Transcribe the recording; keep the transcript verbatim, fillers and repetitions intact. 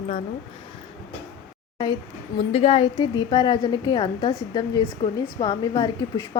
ముందుగా అయితే దీపారాధనకి అంతా సిద్ధం చేసుకొని స్వామివారికి పుష్ప.